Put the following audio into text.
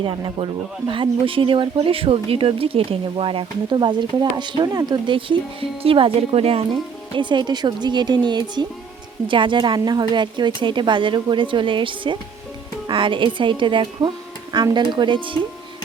রান্না করব। ভাত বসিয়ে দেওয়ার পরে সবজি টবজি কেটে নেবো। আর এখনও তো বাজার করে আসলো না, তো দেখি কি বাজার করে আনে। এই সাইডে সবজি কেটে নিয়েছি, যা যা রান্না হবে আর কি। ওই সাইডে বাজারও করে চলে এসছে। আর এ সাইডে দেখো আমডাল করেছি।